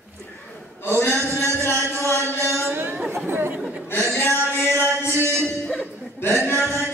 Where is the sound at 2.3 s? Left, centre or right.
Left.